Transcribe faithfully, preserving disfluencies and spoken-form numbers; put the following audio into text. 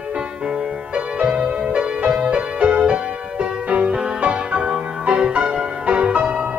(no speech)